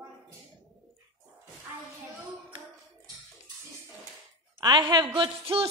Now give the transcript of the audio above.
I have got two.